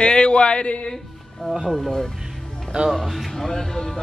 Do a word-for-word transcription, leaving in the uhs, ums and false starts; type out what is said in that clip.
Hey, Whitey. Oh, Lord. Oh.